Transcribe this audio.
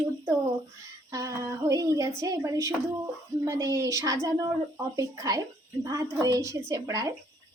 তো হয়েই গেছে, এবারে শুধু মানে সাজানোর অপেক্ষায়। ভাত হয়ে এসেছে প্রায়।